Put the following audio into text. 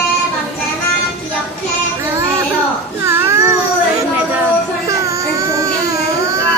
언제나 기억해 주세요. 2부에서도 동경과.